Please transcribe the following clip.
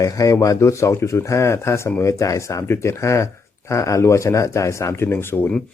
ให้วาดุส 2.05 ถ้าเสมอจ่าย 3.75 ถ้าอาลัวชนะจ่าย 3.10